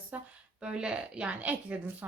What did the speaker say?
Böyle yani ekledim.